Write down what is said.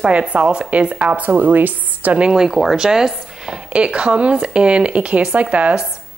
By itself is absolutely stunningly gorgeous. It comes in a case like this.